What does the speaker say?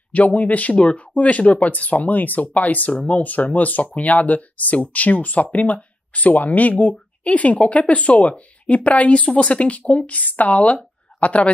De algum investidor. O investidor pode ser sua mãe, seu pai, seu irmão, sua irmã, sua cunhada, seu tio, sua prima, seu amigo, enfim, qualquer pessoa. E para isso você tem que conquistá-la através